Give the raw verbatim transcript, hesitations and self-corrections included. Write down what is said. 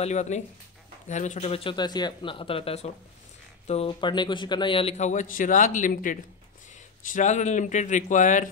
वाली बात नहीं, घर में छोटे बच्चे होते हैं, ऐसे ही अपना आता रहता है शोर, तो पढ़ने की कोशिश करना। यहाँ लिखा हुआ है Chirag limited, Chirag limited require।